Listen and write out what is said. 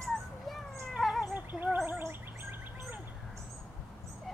Yeah, girl.